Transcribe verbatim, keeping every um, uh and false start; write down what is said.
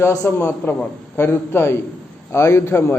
വിശ്വാസം മാത്രമാണ് കരുത്തായി, ആയുധമായി.